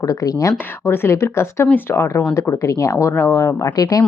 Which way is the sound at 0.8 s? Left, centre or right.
Left.